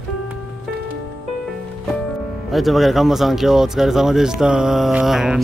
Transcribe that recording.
はい、というわけで、カンマさん、今日はお疲れ様でした。本